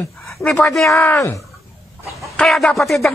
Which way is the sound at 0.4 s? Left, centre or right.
Centre.